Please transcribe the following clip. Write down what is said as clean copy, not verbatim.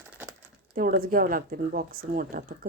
तेवढंच घ्यावं लागते. पण बॉक्स मोठा तर.